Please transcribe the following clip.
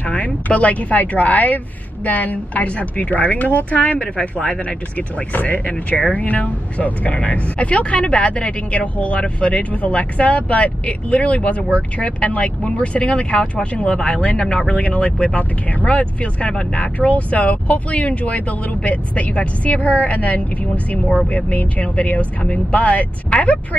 Time. But like if I drive, then I just have to be driving the whole time. But if I fly, then I just get to like sit in a chair, you know? So it's kind of nice. I feel kind of bad that I didn't get a whole lot of footage with Alexa, but it literally was a work trip. And like when we're sitting on the couch watching Love Island, I'm not really gonna like whip out the camera. It feels kind of unnatural. So hopefully you enjoyed the little bits that you got to see of her. And then if you want to see more, we have main channel videos coming. But I have a pretty